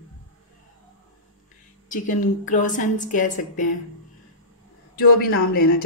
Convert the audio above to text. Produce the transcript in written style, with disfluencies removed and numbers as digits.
Chicken क्रोसेंट्स कह सकते हैं, जो भी नाम लेना।